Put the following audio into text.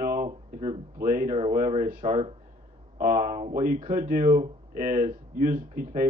If your blade or whatever is sharp. What you could do is use a piece of paper.